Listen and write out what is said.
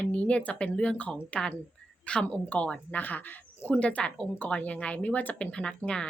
อันนี้เนี่ยจะเป็นเรื่องของการทำองค์กรนะคะ คุณจะจัดองค์กรยังไง ไม่ว่าจะเป็นพนักงาน